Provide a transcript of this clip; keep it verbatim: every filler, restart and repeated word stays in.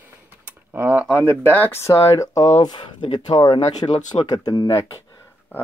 Uh, on the back side of the guitar, and actually let's look at the neck.